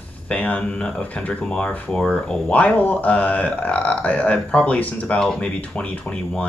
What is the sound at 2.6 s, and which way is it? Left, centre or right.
Speech, left.